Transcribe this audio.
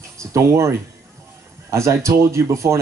So don't worry. As I told you before.